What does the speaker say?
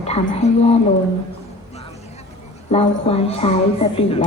ทำให้แย่ลง เราควรใช้สติและ